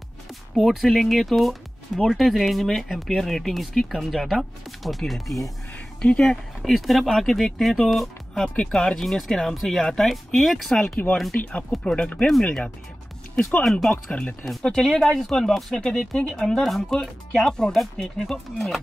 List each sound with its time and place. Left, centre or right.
0.6 s speech: centre
5.9 s speech: centre
6.2 s speech: centre
12.3 s speech: centre
14.1 s speech: centre
14.6 s speech: centre